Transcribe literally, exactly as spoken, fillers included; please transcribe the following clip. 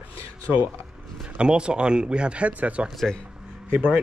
So I'm also on, we have headsets, so I can say, hey Brian.